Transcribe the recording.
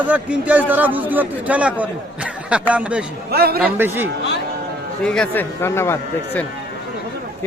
কিনতে আসে তারা বুঝতে পারছে, ঠেলা করে, দাম বেশি। দাম বেশি। ঠিক আছে, ধন্যবাদ। দেখছেন।